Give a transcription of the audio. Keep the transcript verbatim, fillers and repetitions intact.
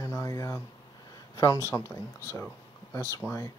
And I um, found something, so that's why.